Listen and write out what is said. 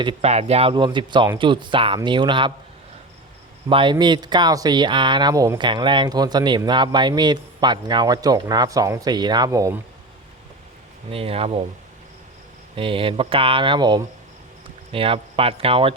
78 ยาวรวม 12.3 นิ้วนะครับ ใบมีด 9CR นะครับผมแข็งแรงทนสนิมนะครับ ใบมีดปัดเงากระจกนะครับ2สีนะครับผม นี่นะครับผม นี่เห็นปากกาไหมครับผม นี่ครับปัดเงากระ